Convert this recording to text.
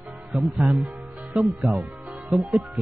Không tham, không cầu, không ích kỷ.